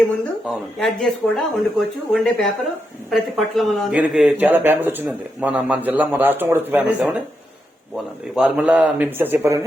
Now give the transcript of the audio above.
ముందు యాడ్ చేసి కూడా వండుకోవచ్చు. వండే పేపర్ ప్రతి పొట్లంలో. దీనికి చాలా ఫేమస్ వచ్చిందండి. మన జిల్లా, మన రాష్ట్రం కూడా ఫేమస్ ఏమండి. బోలండి. ఈ ఫార్ములా మీ మిస్సెస్ చెప్పారండి.